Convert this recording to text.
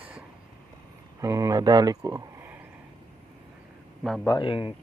Ang nadali ko, babaeng.